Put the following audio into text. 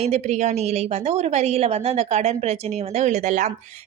5 பிரியாணி இலை வந்து ஒரு வரியில வந்து அந்த கடன் பிரச்சனையை வந்து எழுதலாம்.